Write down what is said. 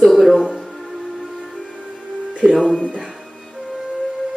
속으로 들어온다.